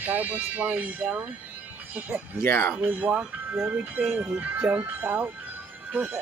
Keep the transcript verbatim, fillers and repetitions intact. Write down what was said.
Guy was lying down. Yeah. We walked and everything. He jumped out.